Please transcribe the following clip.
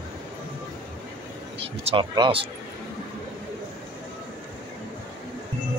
شي الراس.